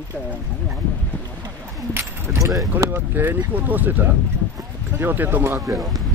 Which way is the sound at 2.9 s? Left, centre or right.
Right.